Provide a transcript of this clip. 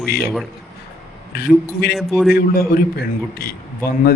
അവൾ രുക്കുവിനെ പോലെയുള്ള ഒരു പെൺകുട്ടി വന്ന.